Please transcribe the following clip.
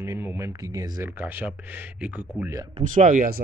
M, ou menm ki gen Zelle, Cash App, ekri koulye a. Pou sware a.